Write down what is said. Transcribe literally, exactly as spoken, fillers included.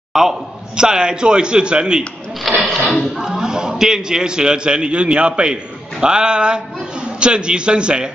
好，再来做一次整理。电解水的整理就是你要背的。来来来，正极生谁？